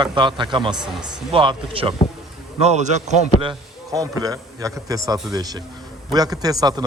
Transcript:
Daha takamazsınız. Bu artık çöp. Ne olacak? Komple komple yakıt tesisatı değişecek. Bu yakıt tesisatını